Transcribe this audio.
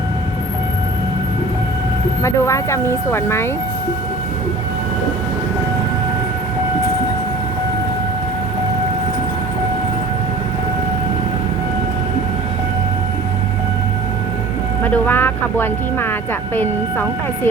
มาดูว่าจะมีส่วนไหม มาดูว่าขบวนที่มาจะเป็น 284